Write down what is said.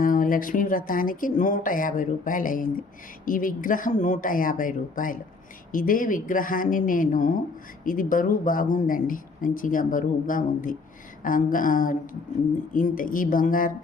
లక్ష్మీ వ్రతానికి 150 రూపాయలు అయ్యింది. ఈ విగ్రహం 150 రూపాయలు. ఇదే విగ్రహాన్ని నేను, ఇది బరువు బాగుందండి, మంచిగా బరువుగా ఉంది. ఇంత ఈ బంగారు.